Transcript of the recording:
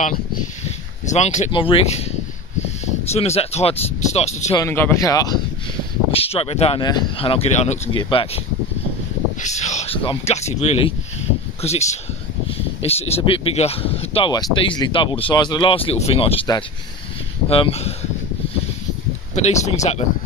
Done is I've unclipped my rig. As soon as that tide starts to turn and go back out, I'm straight back down there and I'll get it unhooked and get it back. I'm gutted really, because it's a bit bigger double. It's easily double the size of the last little thing I just had. But these things happen.